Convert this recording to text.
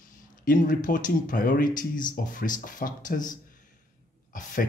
In reporting priorities of risk factors affecting